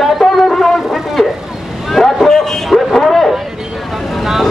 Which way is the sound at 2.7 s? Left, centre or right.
Centre.